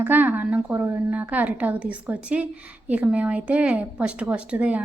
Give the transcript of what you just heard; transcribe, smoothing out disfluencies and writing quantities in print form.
అన్నం కూర వండినాక అరిటాకు తీసుకొచ్చి ఇక మేమైతే ఫస్ట్ది.